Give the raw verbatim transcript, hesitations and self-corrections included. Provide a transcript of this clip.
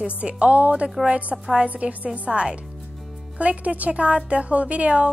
To see all the great surprise gifts inside. Click to check out the full video.